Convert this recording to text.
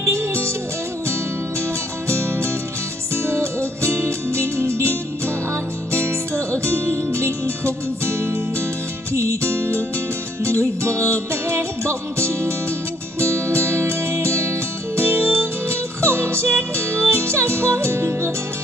Đi trở lại, sợ khi mình đi mãi, sợ khi mình không về thì thương người vợ bé bỏng chiều quê. Nhưng không chết người trai khói lửa.